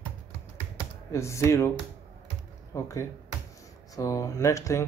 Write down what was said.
is 0. Okay, so next thing.